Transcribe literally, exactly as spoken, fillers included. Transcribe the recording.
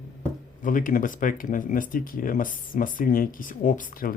великі небезпеки, на- настільки мас- масивні якісь обстріли.